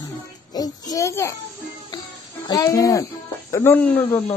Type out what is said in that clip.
I can't. No.